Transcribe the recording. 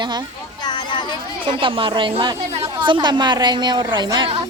นะคะ ส้มตำมาแรงมาก ส้มตำมาแรงแนวอร่อยมาก